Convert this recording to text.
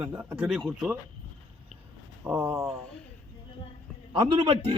అక్కడే కూర్చో. అందును బట్టి.